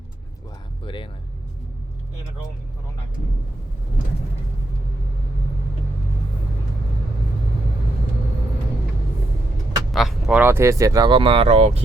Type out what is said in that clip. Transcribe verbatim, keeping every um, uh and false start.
ว้าเปิดได้หน่อย เอ้มันร้องร้องดัง อ่ะพอเราเทเสร็จเราก็มารอ